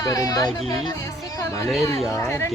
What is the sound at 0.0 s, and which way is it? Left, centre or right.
Speech, left.